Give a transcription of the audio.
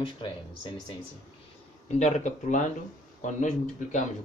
Senescência. Então, recapitulando, quando nós multiplicamos o